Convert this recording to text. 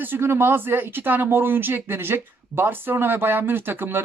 Günü mağazaya iki tane mor oyuncu eklenecek. Barcelona ve Bayern Münih takımları.